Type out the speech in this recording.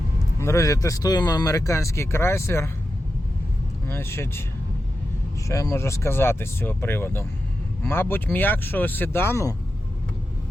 Друзі, тестуємо американський Chrysler. Значить, що я можу сказати з цього приводу? Мабуть, м'якшого седану.